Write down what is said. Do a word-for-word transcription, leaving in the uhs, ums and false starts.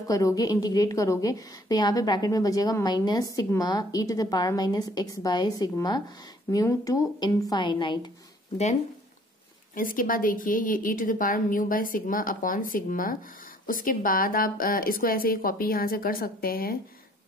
करोगे, इंटीग्रेट करोगे, तो यहाँ पे ब्रैकेट में बचेगा minus sigma e to the power minus x by sigma mu to infinite. Then इसके बाद देखिए ये e to the power mu by sigma upon sigma. उसके बाद आप इसको ऐसे ही कॉपी यहाँ से कर सकते हैं।